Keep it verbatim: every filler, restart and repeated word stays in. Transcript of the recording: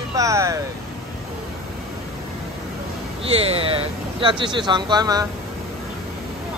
拜。耶！要继续闯关吗？